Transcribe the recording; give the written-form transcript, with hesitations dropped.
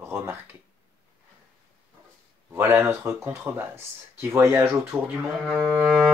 Remarquée. Voilà notre contrebasse qui voyage autour du monde.